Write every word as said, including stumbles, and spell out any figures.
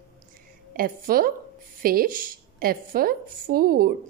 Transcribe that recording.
F for fish, F for food.